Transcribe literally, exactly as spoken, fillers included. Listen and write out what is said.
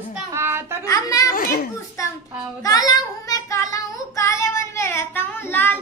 हाँ, तभी। अब मैं आपसे पूछता हूँ। हाँ, काला हूँ मैं, काला हूँ, काले वन में रहता हूँ, लाल।